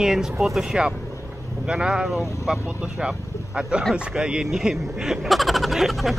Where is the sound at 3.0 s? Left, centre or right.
Centre.